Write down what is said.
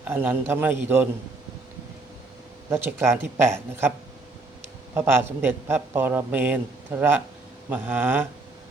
อานันทมหิดล รัชกาลที่ 8 นะครับ พระบาทสมเด็จพระปรเมนทรมหา